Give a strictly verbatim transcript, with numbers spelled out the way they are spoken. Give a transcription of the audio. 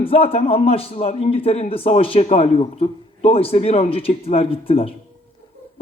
Zaten anlaştılar. İngiltere'nin de savaşacak hali yoktu. Dolayısıyla bir an önce çektiler gittiler.